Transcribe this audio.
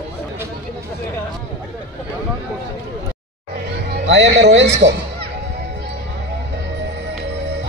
IMA Royals को।